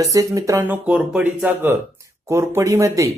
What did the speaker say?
तसेच मित्रांनो, कोरफडीचा गर. कोरफडीमध्ये